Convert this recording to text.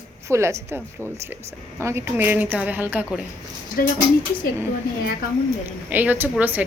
ফুল আছে তো, ফুল স্লিভস। আমাকে একটু মেরে নিতে হবে হালকা করে। এটা যখন নিচ্ছিস একটুখানি এক আঙুল মেরে নে। এই হচ্ছে পুরো সেট।